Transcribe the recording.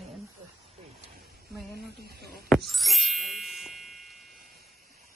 May ano dito, oh, squash, guys.